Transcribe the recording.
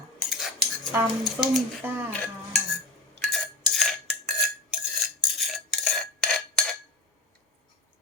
ตำส้มซ่าค่ะ